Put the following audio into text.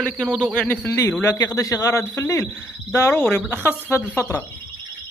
اللي كينوضوا يعني في الليل ولا كيقضي شي غرض في الليل، ضروري بالأخص في هذه الفترة.